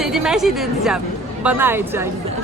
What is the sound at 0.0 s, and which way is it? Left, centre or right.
A woman's voice, centre.